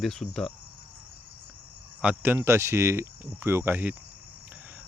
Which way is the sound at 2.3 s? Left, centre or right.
Right.